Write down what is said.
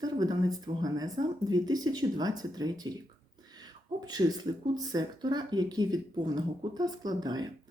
Видавництво Генеза, 2023 рік. Обчисли кут сектора, який від повного кута складає.